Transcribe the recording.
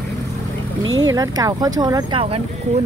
นี่รถเก่าเขาโชว์รถเก่ากันคุณ